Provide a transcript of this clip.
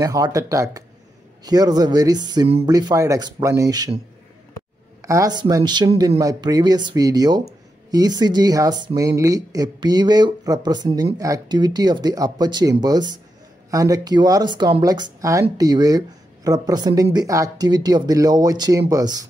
A heart attack. Here is a very simplified explanation. As mentioned in my previous video, ECG has mainly a P wave representing activity of the upper chambers and a QRS complex and T wave representing the activity of the lower chambers.